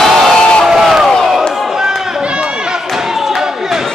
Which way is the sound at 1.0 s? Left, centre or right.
Centre.